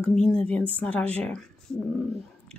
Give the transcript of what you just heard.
Gminy, więc na razie.